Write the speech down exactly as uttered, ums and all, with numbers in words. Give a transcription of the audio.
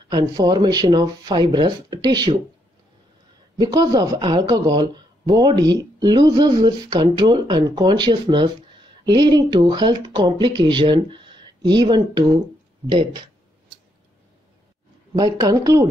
and formation of fibrous tissue. Because of alcohol, body loses its control and consciousness, leading to health complication, even to death. By concluding,